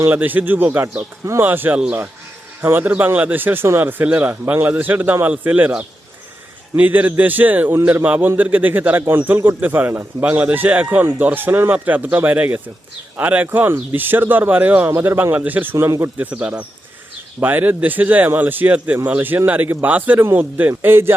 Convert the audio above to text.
বাংলাদেশি যুবক আটক। মাশাআল্লাহ, আমাদের বাংলাদেশের সোনার ছেলেরা, বাংলাদেশের দামাল ছেলেরা নিজের দেশে অন্যের মা বোনদেরকে দেখে তারা কন্ট্রোল করতে পারে না। বাংলাদেশে এখন দর্শনের মাত্রা এতটা বাইরে গেছে, আর এখন বিশ্বের দরবারেও আমাদের বাংলাদেশের সুনাম করতেছে তারা। বাইরের দেশে যায় মালয়েশিয়াতে, মালয়েশিয়ার নারীকে বাসের মধ্যে এই যে।